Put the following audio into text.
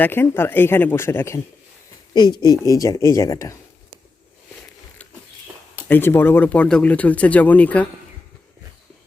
দেখেন, তারা এইখানে বসে দেখেন, এই এই এই জায়গাটা, এই যে বড় বড় পর্দাগুলো চলছে, যবনিকা।